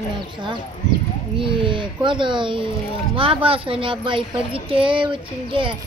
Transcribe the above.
Sir ఈ మాబాస్ అనే అబ్బాయి పరిగెత్తే వచ్చిందే.